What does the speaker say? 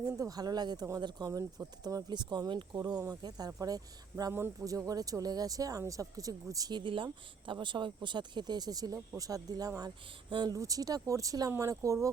কিন্তু ভালো লাগে তোমাদের কমেন্ট পড়তে, তোমরা প্লিজ কমেন্ট করো আমাকে। তারপরে ব্রাহ্মণ পুজো করে চলে গেছে, আমি সব কিছু গুছিয়ে দিলাম। তারপর সবাই প্রসাদ খেতে এসেছিলো, প্রসাদ দিলাম। আর লুচিটা করছিলাম, মানে করবো।